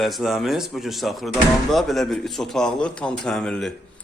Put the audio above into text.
İzləyicilərimiz, bu gün sizə Xırdalanda belə bir 3 otaqlı, tam təmirli.